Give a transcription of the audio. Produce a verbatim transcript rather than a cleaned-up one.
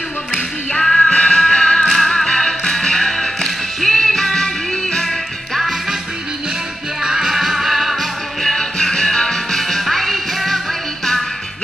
我们的腰，学那鱼儿在那水里面跳，摆着尾巴。